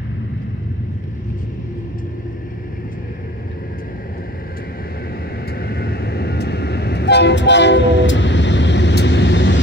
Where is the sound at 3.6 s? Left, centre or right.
Left.